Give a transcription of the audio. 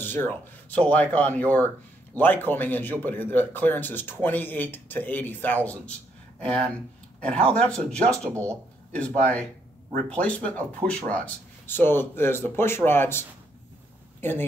0. So like on your Lycoming and Jupiter, the clearance is 28 to 80 thousandths. And how that's adjustable is by replacement of push rods. So there's the push rods in the